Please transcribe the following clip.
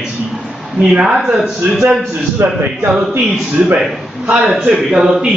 极。你拿着磁针指示的北叫做地磁北，它的最北叫做地。